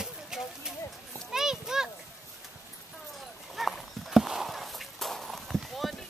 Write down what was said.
Hey, look! One.